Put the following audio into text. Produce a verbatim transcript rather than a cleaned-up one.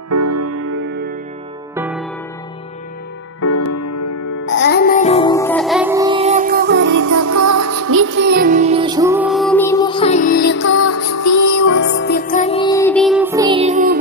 أمل تألق وارتقى مثل النجوم محلقا في وسط قلب في.